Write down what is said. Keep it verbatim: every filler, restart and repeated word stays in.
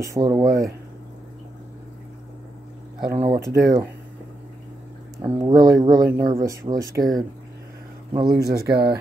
Just float away. I don't know what to do. I'm really, really nervous, really scared. I'm gonna lose this guy.